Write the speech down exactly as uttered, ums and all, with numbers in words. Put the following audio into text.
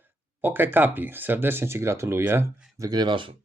Pokekapi, serdecznie Ci gratuluję. Wygrywasz.